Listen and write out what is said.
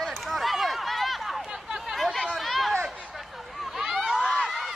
Get it, Carter, quick! Quick, Carter, quick!